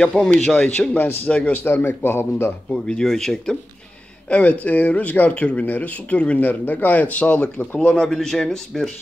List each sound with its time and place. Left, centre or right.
0.0 s a man's voice: centre
0.9 s speech: left
2.7 s a man's voice: centre
4.3 s speech: centre